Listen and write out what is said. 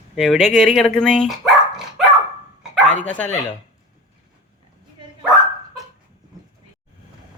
എവിടെയാ കയറി കിടക്കുന്നേ? കാരിക്കസാലല്ലോ.